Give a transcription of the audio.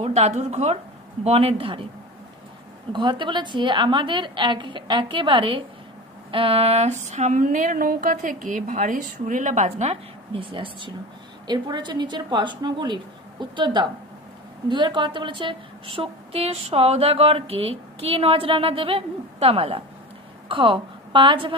দাদুর ঘর বনের ধারে। ঘতে বলেছে আমাদের একেবারে সামনের নৌকা থেকে ভারী সুরেলা বাজনা ভেসে আসছিল। এরপর হচ্ছে নিচের প্রশ্নগুলির উত্তর দাও। দুয়ের কতে বলেছে শক্তি সওদাগরকে কি নজরানা দেবে? মুক্তামালা। খ, পাঁচ।